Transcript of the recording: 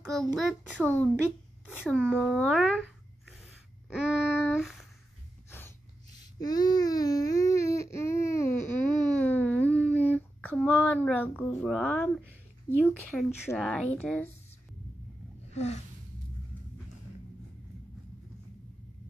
A little bit more. Come on, Raghuram, you can try this.